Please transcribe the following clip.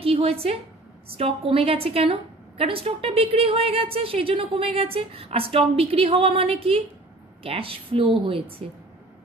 কি হয়েছে? স্টক কমে গেছে। কেন? কারণ স্টকটা বিক্রি হয়ে গেছে, সেই জন্য কমে গেছে। আর স্টক বিক্রি হওয়া মানে কি? ক্যাশ ফ্লো হয়েছে।